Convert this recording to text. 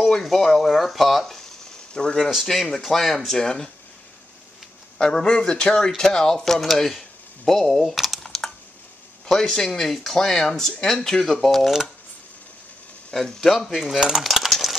Rolling boil in our pot that we're going to steam the clams in. I remove the terry towel from the bowl, placing the clams into the bowl and dumping them.